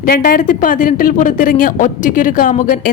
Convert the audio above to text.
2018 പുറത്തിറങ്ങിയ ഒറ്റയ്ക്കൊരു കാമുകൻ.